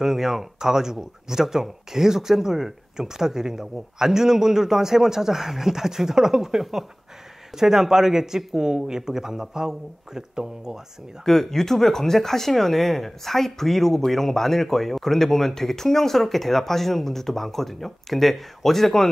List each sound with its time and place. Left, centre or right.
0.0 s speech: centre
11.2 s speech: centre